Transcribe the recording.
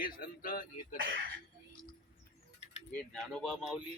हे संत एकच आहे. हे ज्ञानोबा माऊली.